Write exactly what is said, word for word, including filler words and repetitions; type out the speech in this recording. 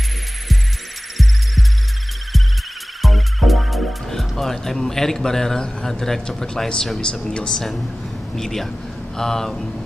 Alright, I'm Eric Barrera, uh, Director for Client Service of Nielsen Media. Um,